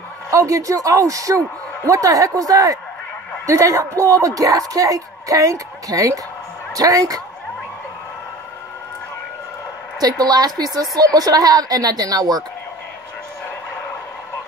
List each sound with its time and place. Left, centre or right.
0.3 s a woman's voice: right
9.9 s a woman's voice: right